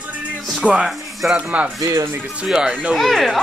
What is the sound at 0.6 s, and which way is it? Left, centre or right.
Speech, centre.